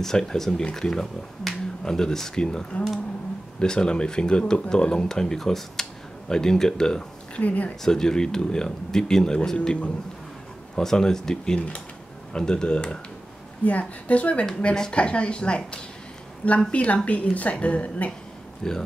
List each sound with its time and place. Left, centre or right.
0.0 s speech: centre
3.6 s speech: centre
7.3 s speech: left
7.8 s speech: centre
10.8 s speech: centre
13.7 s a woman's voice: left
18.6 s speech: centre